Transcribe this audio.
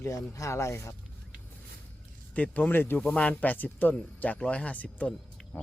เรียน 5 ไร่ครับ ติดผลผลิตอยู่ประมาณ 80 ต้นจาก 150 ต้น